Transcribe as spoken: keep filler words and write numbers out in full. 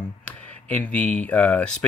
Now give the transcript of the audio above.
in the uh, space.